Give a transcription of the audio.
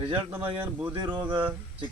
Result ನಮಗೇನು ಬೂದಿ ರೋಗ.